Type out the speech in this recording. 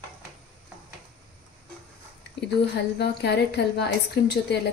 ಇದು halwa, carrot halwa ice cream ಜೊತೆ ಎಲ್ಲ.